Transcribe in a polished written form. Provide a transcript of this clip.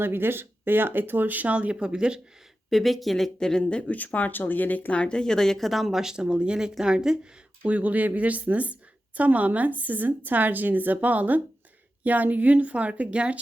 Veya etol şal yapabilir. Bebek yeleklerinde, 3 parçalı yeleklerde ya da yakadan başlamalı yeleklerde uygulayabilirsiniz. Tamamen sizin tercihinize bağlı. Yani yün farkı gerçekten.